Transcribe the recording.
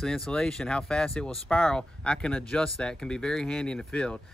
The insulation, how fast it will spiral, I can adjust that. It can be very handy in the field.